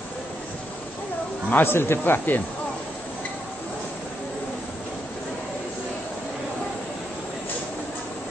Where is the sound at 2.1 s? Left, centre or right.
Left.